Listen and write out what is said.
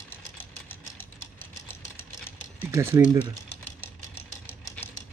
3 silinder.